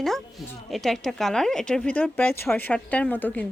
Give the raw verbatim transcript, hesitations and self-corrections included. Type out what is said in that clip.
না? এটা একটা কালার, এটার ভিতর প্রায় ছয় সাতটার মতো কিন্তু।